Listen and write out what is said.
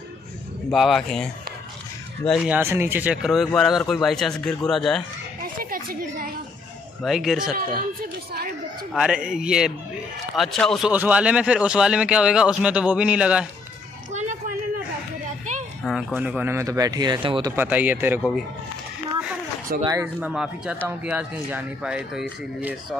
बाबा के हैं। गाइस यहाँ से नीचे चेक करो एक बार, अगर कोई बाई चांस गिर गुरा जाए। ऐसे कैसे गिर जाएगा? भाई गिर सकता है। अरे ये अच्छा उस वाले में, फिर उस वाले में क्या होएगा, उसमें तो वो भी नहीं लगा है। कोने कोने में बैठे रहते हैं। हाँ कोने कोने में तो बैठे ही रहते हैं, वो तो पता ही है तेरे को भी। सो गाइस मैं माफ़ी चाहता हूँ कि आज कहीं जा नहीं पाए, तो इसीलिए।